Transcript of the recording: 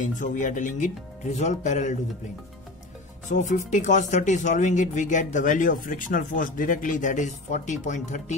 So we are telling it resolve parallel to the plane. So 50 cos 30, solving it, we get the value of frictional force directly, that is 40.30.